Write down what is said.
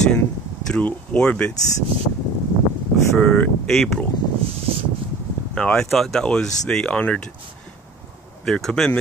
Through Orbitz for April. Now I thought that was, they honored their commitment.